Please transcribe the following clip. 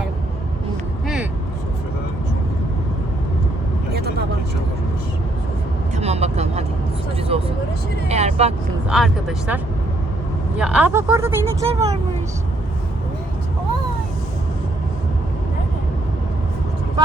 Hı. Sofya'da çok Ya da babam. Gece olabilir. Tamam bakalım, hadi sürpriz olsun. Görüşürüz. Eğer baktınız arkadaşlar. Ya aa bak orada da inekler varmış. Ay. Nerede?